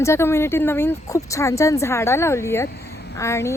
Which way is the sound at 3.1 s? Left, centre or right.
Centre.